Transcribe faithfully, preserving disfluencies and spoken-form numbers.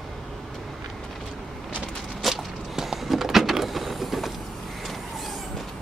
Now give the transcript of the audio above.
(no speech)